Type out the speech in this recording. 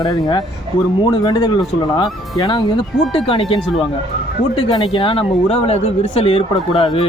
கிடையாதுங்க. ஒரு 3 வேண்டுதல்கள் சொல்லலாம். ஏன்னா இங்கே வந்து பூட்டு காணிக்கைன்னு சொல்லுவாங்க. பூட்டு காணிக்கைனா நம்ம உறவுல எதுவும் விரிசல் ஏற்படக்கூடாது.